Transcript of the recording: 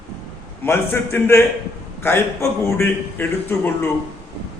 മത്സ്യത്തിന്റെ കയ്പ കൂടി എടുത്തുകൊള്ളൂ.